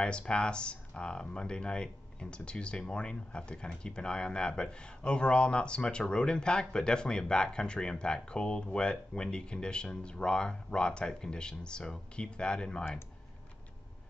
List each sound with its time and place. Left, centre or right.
0.0 s speech: centre